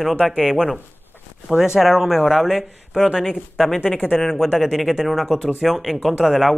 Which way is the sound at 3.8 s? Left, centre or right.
Left.